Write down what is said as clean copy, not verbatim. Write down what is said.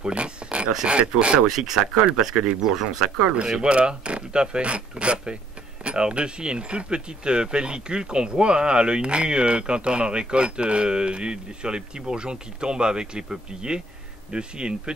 Propolis. Alors c'est peut-être pour ça aussi que ça colle, parce que les bourgeons, ça colle aussi. Et voilà, tout à fait, tout à fait. Alors dessus, il y a une toute petite pellicule qu'on voit, hein, à l'œil nu quand on en récolte sur les petits bourgeons qui tombent avec les peupliers. Dessus, il y a une petite